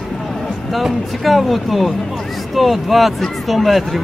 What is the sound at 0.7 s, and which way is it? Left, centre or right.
Speech, centre.